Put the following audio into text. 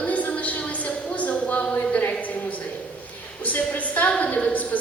Вони залишилися поза увагою дирекції музею. Усе представлене в експозиції.